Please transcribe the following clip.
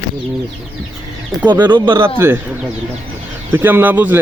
কবে? রোববার রাত্রে। তো কেমন বুঝলেন?